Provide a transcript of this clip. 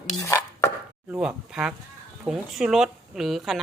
ลวกผัก ผงชูรสหรือคะ